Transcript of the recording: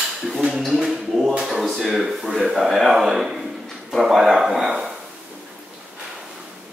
Ficou muito boa para você projetar ela e trabalhar com ela.